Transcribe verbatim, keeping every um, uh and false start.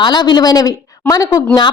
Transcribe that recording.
చాలా విలువైనవి. మనకు జ్ఞాప.